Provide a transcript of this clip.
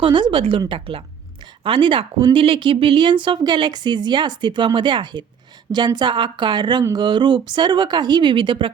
दृष्टिकोनच बदलून टाकला आणि दाखवून दिले की billions of galaxies या अस्तित्वामध्ये आहेत, ज्यांचा आकार, रंग, रूप सर्व काही विविध.